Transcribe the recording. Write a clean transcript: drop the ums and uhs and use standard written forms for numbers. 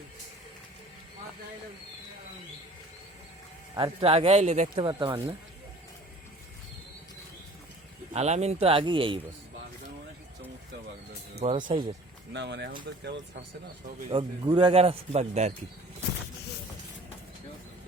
আর একটু আগে আইলে দেখতে পারতাম আর না। আলামিন তো আগেই এই বস। চমৎকার বাগদা। বড় সাইজের। না মানে এখন তো কেবল ছাড়ছে না সব। ও গুড়াগাড়া বাগদা আর কি।